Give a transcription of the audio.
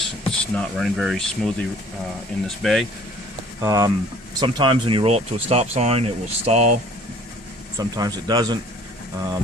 It's not running very smoothly in this bay. Sometimes when you roll up to a stop sign, it will stall. Sometimes it doesn't.